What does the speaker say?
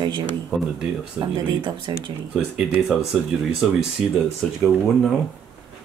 Surgery. From the date of surgery. From the date of surgery. So it's 8 days after surgery. So we see the surgical wound now.